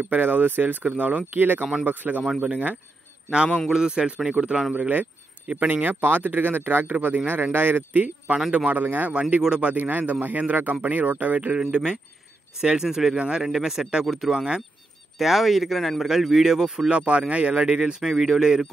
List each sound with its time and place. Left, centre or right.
0.0 s speech: right
3.7 s speech: centre; by 9.1 s right
9.1 s speech: right
11.7 s speech: centre
13.5 s speech: centre
14.0 s speech: centre
14.3 s speech: centre
15.1 s speech: centre
16.9 s speech: right
18.0 s speech: centre